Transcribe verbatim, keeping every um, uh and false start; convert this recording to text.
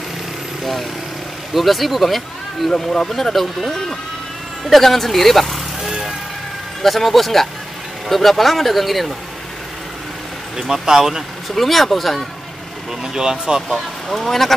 Ya, dua belas ribu Bang ya. Gila murah bener, ada untungnya Bang. Ini dagangan sendiri Bang? Iya. Nggak sama bos nggak? Udah berapa lama dagang ginian Bang? Lima tahun ya. Sebelumnya apa usahanya? Sebelum menjualan soto. Oh, enakan.